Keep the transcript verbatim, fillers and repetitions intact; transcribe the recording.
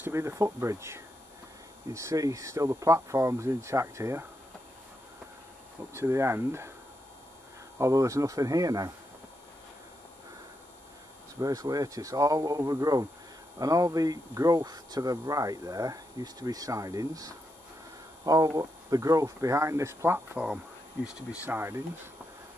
To be the footbridge. You can see still the platform's intact here up to the end, although there's nothing here now. It's basically it, it's all overgrown, and all the growth to the right there used to be sidings. All the growth behind this platform used to be sidings.